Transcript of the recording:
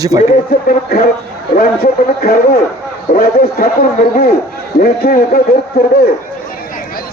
Ramsay Pandit Khargaon, Rajesh Thakur मुरगू, Vicky Vikas Turbhe.